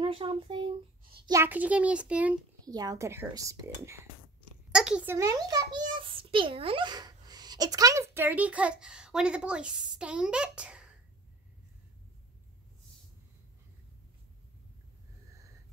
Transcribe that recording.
Or something? Yeah, could you give me a spoon? Yeah, I'll get her a spoon. Okay, so Mommy got me a spoon. It's kind of dirty because one of the boys stained it.